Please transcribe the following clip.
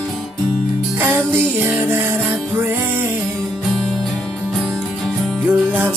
And the air that I breathe, your love.